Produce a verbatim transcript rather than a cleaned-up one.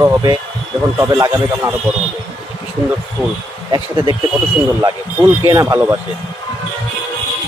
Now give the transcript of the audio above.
হবে, যখন টবে লাগাবে তখন আরো বড় হবে। কি সুন্দর ফুল, একসাথে দেখতে কত সুন্দর লাগে। ফুল কে না ভালোবাসে।